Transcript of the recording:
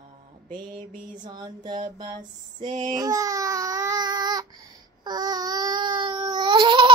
Babies on the bus say.